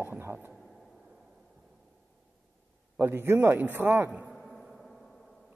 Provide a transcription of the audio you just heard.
Hat. Weil die Jünger ihn fragen.